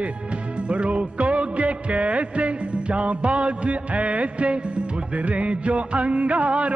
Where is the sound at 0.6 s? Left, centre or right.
Right.